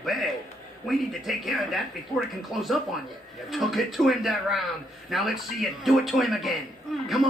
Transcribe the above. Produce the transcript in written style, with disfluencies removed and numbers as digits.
Bad. We need to take care of that before it can close up on you. You took it to him that round. Now let's see you do it to him again. Come on.